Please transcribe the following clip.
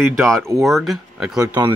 .org. I clicked on the